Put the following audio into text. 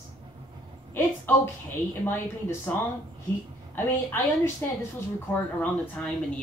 It's okay, in my opinion, the song, I mean, I understand this was recorded around the time in the